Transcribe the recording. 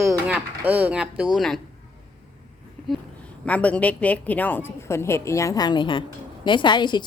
งับ เออ งับตู้นั่น มาเบิ่งเด็กๆ พี่น้อง เพิ่นเฮ็ดอีหยังทางนี้ฮะ ในไสสิ